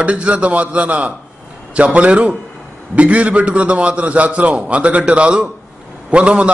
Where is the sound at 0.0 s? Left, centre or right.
Right.